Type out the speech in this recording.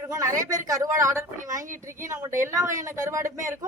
இருக்கும். நிறைய பேர் கருவாடு ஆர்டர் பண்ணி வாங்கிட்டு இருக்கீங்க. நம்மள்ட்ட எல்லா வகையான கருவாடுமே இருக்கும்.